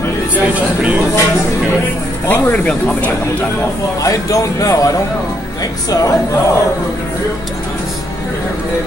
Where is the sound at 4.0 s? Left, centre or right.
Left.